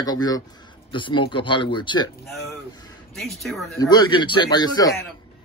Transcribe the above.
Over here to smoke up Hollywood check. No. These two are. You was getting a check by yourself.